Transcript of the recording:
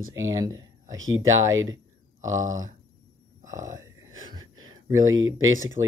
And he died really basically.